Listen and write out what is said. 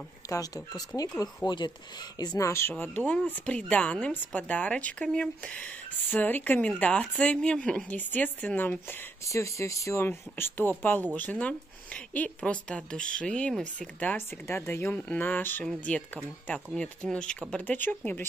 Каждый выпускник выходит из нашего дома с приданым, с подарочками, с рекомендациями. Естественно, все-все-все, что положено. И просто от души мы всегда-всегда даем нашим деткам. Так, у меня тут немножечко бардачок, не обращайте.